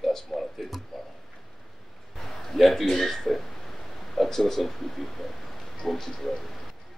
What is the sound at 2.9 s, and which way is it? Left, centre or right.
Speech, centre.